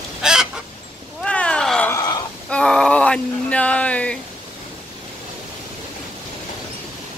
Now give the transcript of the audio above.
Wow. Oh, no.